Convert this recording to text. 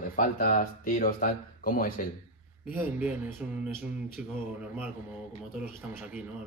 De faltas, tiros, tal, ¿cómo es él? Bien, bien, es un chico normal como todos los que estamos aquí, ¿no?